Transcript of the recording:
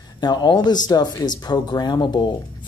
Now, all this stuff is programmable.